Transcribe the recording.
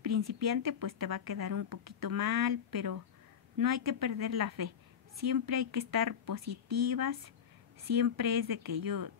Principiante, pues te va a quedar un poquito mal, pero no hay que perder la fe. Siempre hay que estar positivas. Siempre es de que yo